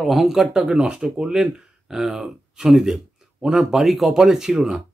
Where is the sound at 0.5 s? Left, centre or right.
Centre.